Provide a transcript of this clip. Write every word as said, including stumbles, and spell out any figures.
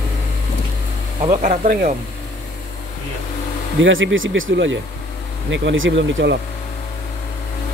Apa karakternya nggak Om? Iya. Dikasih tipis-tipis dulu aja. Ini kondisi belum dicolok.